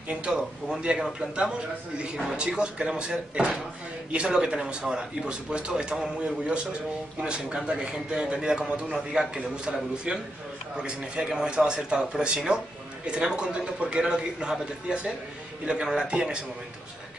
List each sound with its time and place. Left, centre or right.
0.1 s a man's voice: right